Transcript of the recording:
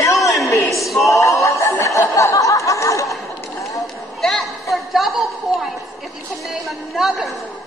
Killing me, Smalls. That for double points if you can name another movie.